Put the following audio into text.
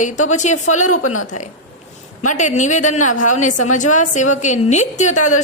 તો પછી એ ફલરૂપ ન થાય. માટે નિવેદનના ભાવને સમજવા સેવકે નિત્ય.